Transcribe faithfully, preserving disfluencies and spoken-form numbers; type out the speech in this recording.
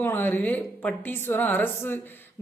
அருகே பட்டீஸ்வரம் அரசு.